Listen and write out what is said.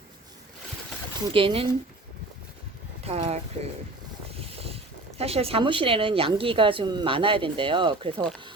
두 개는 다 사실 사무실에는 양기가 좀 많아야 된대요. 그래서